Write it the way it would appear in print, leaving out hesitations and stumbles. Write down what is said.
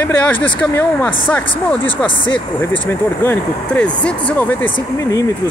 A embreagem desse caminhão, uma Sachs monodisco a seco, revestimento orgânico, 395 milímetros.